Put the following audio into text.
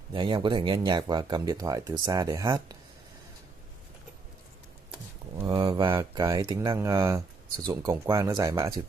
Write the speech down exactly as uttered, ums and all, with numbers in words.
Để anh em có thể nghe nhạc và cầm điện thoại từ xa để hát. Và cái tính năng uh, sử dụng cổng quang nó giải mã trực.